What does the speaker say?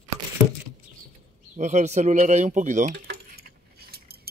Voy a dejar el celular ahí un poquito.